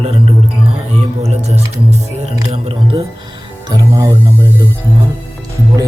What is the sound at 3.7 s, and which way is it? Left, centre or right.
Speech, centre.